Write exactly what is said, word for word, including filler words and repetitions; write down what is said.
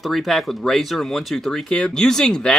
three pack with Razor and one two three Kid. Using that